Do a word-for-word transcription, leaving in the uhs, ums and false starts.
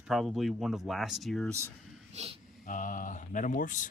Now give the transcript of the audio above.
Probably one of last year's uh, metamorphs.